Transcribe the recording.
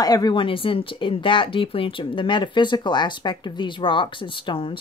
Everyone isn't in that deeply into the metaphysical aspect of these rocks and stones.